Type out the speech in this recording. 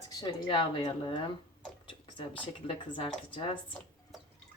Şöyle yağlayalım. Çok güzel bir şekilde kızartacağız.